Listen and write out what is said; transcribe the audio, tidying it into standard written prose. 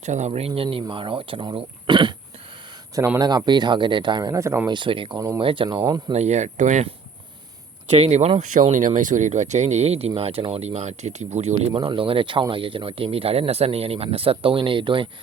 ကြာသပတေးညနေမှာတော့ကျွန်တော်တို့ကျွန်တော်မနေ့ကပေးထားခဲ့တဲ့အတိုင်းပဲနော်ကျွန်တော်မိတ်ဆွေတွေအကုန်လုံးပဲကျွန်တော်နှစ်ရက်အတွင်းကျိန်းတွေပေါ့နော်ရှုံးနေတဲ့မိတ်ဆွေတွေအတွက်ကျိန်းတွေဒီမှာကျွန်တော်ဒီမှာဒီဗီဒီယိုလေးပေါ့နော်လွန်ခဲ့တဲ့6နာရီကျွန်တော်တင်ပေးထားတယ်22ရက်နေ့မှာ23ရက်နေ့အတွင်း။